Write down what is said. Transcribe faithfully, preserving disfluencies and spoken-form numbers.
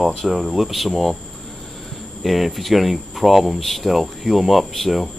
So the liposomal, and if he's got any problems, that'll heal him up. So.